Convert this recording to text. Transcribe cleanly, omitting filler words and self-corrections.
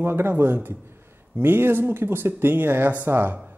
Um agravante. Mesmo que você tenha essa